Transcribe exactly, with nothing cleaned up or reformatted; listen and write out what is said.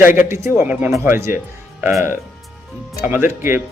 জায়গাটিতেও আমার মনে হয় যে আমাদেরকে।